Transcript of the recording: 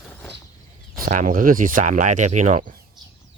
สามก็คือสีสามหลายแท้พี่น้อง